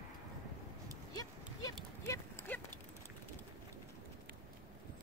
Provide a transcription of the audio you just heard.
Yip, yip, yip, yip.